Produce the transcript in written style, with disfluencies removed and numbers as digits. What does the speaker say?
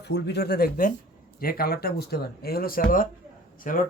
ফুল ভিডিওতে দেখবেন যে কালারটা বুঝতে পারেন। এই হলো সালোয়ার, সালোয়ার।